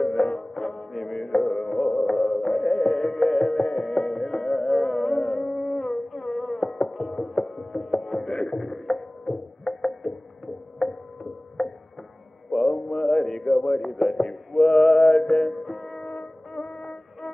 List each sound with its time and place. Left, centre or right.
0.0 s music: centre
0.6 s music: centre
5.3 s a sound: centre
6.3 s music: centre
9.8 s a sound: centre
11.6 s music: centre
12.6 s mantra: centre
13.1 s a sound: centre
14.5 s male singing: centre
15.4 s music: centre
16.1 s music: centre